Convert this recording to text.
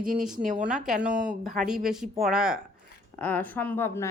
জিনিস নেব না, কেন ভারী বেশি পরা সম্ভব নয়।